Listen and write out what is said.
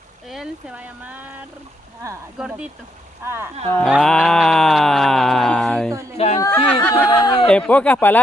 Él se va a llamar Gordito. Ay. Chanchito. En pocas palabras.